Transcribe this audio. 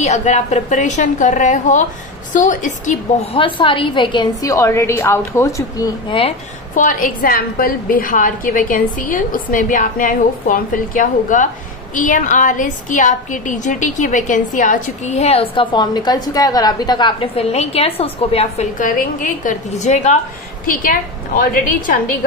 अगर आप प्रिपरेशन कर रहे हो सो इसकी बहुत सारी vacancy already out हो चुकी हैं। फॉर एग्जाम्पल बिहार की वैकेंसी, उसमें भी आपने I hope form fill किया होगा। EMRS की आपकी TGT की वैकेंसी आ चुकी है, उसका फॉर्म निकल चुका है। अगर अभी तक आपने फिल नहीं किया तो उसको भी आप फिल करेंगे, कर दीजिएगा, ठीक है। ऑलरेडी चंडीगढ़।